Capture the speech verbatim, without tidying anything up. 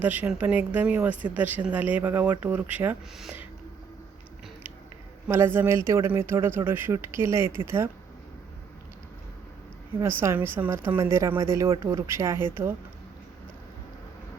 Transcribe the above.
दर्शन पण एकदम व्यवस्थित दर्शन झाले. बघा वटवृक्ष, मला जमेल तेवढं मी थोडं थोडं शूट केलं आहे तिथं. हे बघा, स्वामी समर्थ मंदिरामधील वटवृक्ष आहे तो.